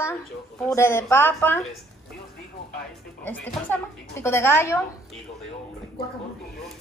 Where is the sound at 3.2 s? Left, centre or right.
Centre.